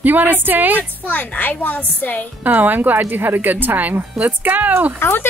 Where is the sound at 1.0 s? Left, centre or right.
Left.